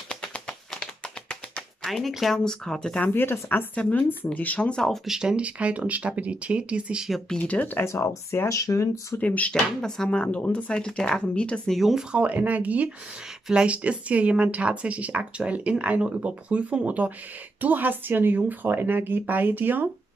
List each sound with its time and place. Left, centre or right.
0.1 s a sound: left
2.0 s speech: centre
3.1 s speech: left
3.7 s speech: left
4.6 s speech: centre
5.0 s speech: centre
5.3 s speech: right
7.3 s speech: left
7.8 s speech: left
9.2 s speech: left
9.5 s speech: centre
12.1 s speech: right